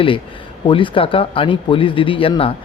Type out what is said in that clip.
Police काका आणि police दिदी यांना.